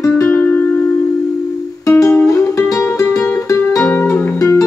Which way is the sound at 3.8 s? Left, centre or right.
Left.